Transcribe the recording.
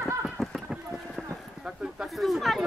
Tak to jest.